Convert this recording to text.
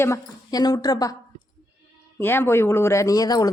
அம்மா, என்ன விட்டுறப்பா. ஏன் போய் உழுவுற? நீயே தான்.